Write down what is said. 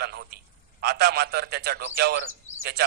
नव्हती. आता मात्र त्याच्या डोक्यावर त्याच्या.